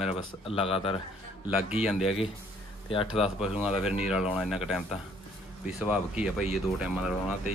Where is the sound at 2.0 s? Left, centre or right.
Centre.